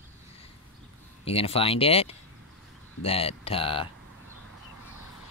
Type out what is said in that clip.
You gonna find it? That,